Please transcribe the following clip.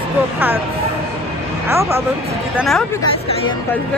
Go-kart. I hope I'll be able to do that. And I hope you guys can hear me because it's